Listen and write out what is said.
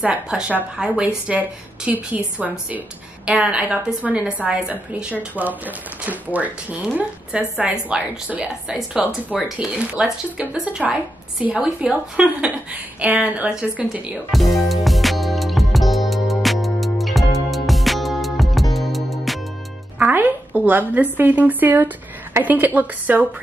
That push-up high-waisted two-piece swimsuit. And I got this one in a size, I'm pretty sure 12 to 14. It says size large, so yes, size 12 to 14. Let's just give this a try, see how we feel, and let's just continue. I love this bathing suit. I think it looks so